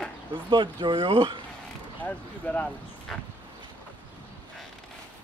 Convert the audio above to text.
Ez nagyon jó. Ez über alles.